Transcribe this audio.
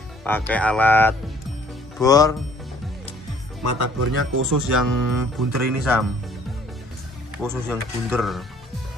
Pakai alat bor, mata bornya khusus yang bunter ini Sam, khusus yang bunter.